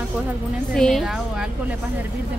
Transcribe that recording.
Cosa, alguna enfermedad o algo le va a servir de